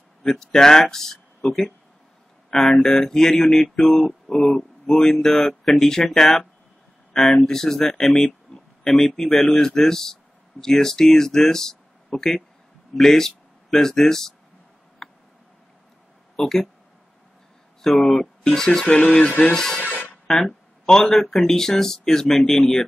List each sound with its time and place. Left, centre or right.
0.2 s speech: centre
2.5 s mantra: centre
6.0 s speech: centre
7.2 s mantra: centre
12.9 s speech: centre
15.0 s tick: centre
16.3 s speech: centre
17.8 s mantra: centre
20.2 s a sound: centre
21.1 s mantra: centre